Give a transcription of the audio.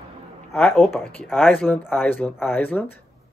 Opa, aqui. Island, Island, Island.